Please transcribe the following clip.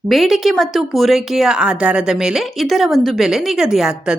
ಬೇಡಿಕೆ ಮತ್ತು ಪೂರೈಕೆಯ ಆಧಾರದ ಮೇಲೆ ಇದರ ಒಂದು ಬೆಲೆ ನಿಗದಿಯಾಗ್ತದೆ.